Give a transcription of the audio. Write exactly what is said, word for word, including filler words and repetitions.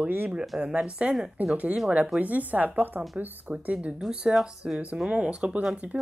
Horrible, euh, malsaine. Et donc les livres, la poésie, ça apporte un peu ce côté de douceur, ce, ce moment où on se repose un petit peu.